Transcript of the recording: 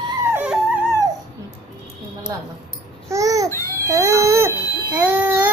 మళ్ళా.